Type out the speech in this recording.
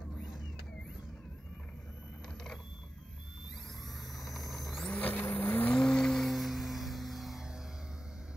(no speech)